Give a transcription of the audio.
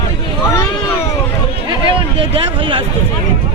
দেখ হয়ে আসতেছে।